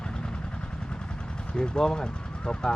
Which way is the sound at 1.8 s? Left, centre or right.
Centre.